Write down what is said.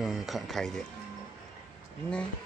うん、嗅いで。ね。